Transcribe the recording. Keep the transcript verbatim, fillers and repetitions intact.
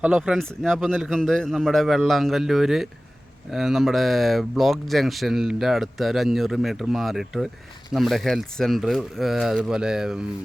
Hello friends, ഞാൻ ഇപ്പോൾ നിൽക്കുന്നത് നമ്മുടെ വെള്ളാങ്കല്ലൂർ നമ്മുടെ ബ്ലോക്ക് ജംഗ്ഷനിന്റെ അടുത്ത ഒരു അഞ്ഞൂറ് മീറ്റർ മാറിയിട്ട് നമ്മുടെ ഹെൽത്ത് സെൻറ്റർ, അതുപോലെ.